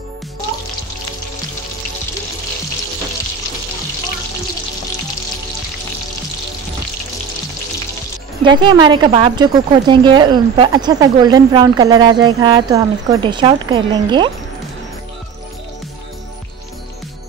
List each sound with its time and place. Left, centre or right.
8.5 s a woman's voice: centre